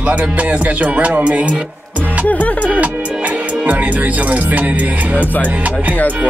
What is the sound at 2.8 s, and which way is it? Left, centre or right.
Music, right.